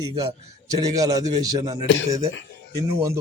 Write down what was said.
ಈಗ ಚಳಿಗಾಲ ಅಧಿವೇಶನ ನಡೀತಾ ಇದೆ. ಇನ್ನೂ ಒಂದು.